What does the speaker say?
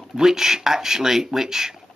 Which